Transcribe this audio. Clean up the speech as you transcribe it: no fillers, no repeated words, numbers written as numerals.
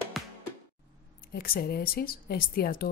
Εξαιρέσεις, εστιατόρια.